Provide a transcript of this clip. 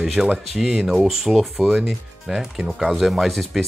gelatina ou celofane, né, que no caso é mais específico.